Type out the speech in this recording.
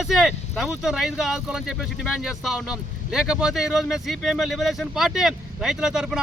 ప్రభుత్వం రైతుగా ఆదుకోవాలని చెప్పేసి డిమాండ్ చేస్తా ఉన్నాం. లేకపోతే ఈరోజు మేము CPIML liberation party రైతుల తరపున.